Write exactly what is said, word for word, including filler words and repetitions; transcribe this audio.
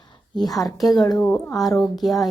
ಈ ಹರಕೆಗಳು ಆರೋಗ್ಯ.